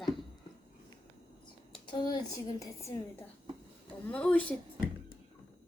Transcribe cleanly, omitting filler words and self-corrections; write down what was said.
저도 지금 됐습니다. 엄마, 오씨.